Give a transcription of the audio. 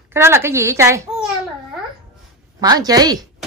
Cái đó là cái gì vậy Chay? Nhà mở. Mở làm chi?